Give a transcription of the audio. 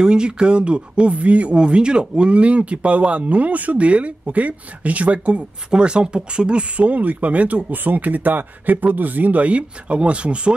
Eu indicando o vídeo não, o link para o anúncio dele, ok? A gente vai conversar um pouco sobre o som do equipamento, o som que ele está reproduzindo aí, algumas funções.